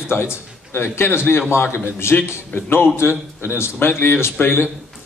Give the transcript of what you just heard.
Leeftijd kennis leren maken met muziek, met noten, een instrument leren spelen.